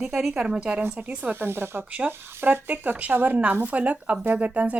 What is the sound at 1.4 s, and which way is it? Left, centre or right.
A woman's voice, right.